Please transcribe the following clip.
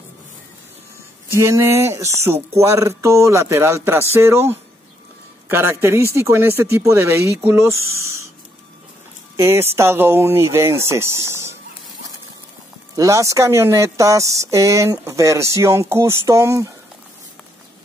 Tiene su cuarto lateral trasero, característico en este tipo de vehículos estadounidenses. Las camionetas en versión custom.